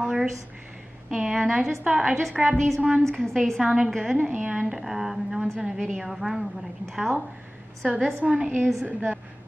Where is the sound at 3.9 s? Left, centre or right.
Centre.